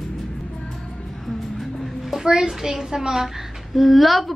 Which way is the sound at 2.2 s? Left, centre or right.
Centre.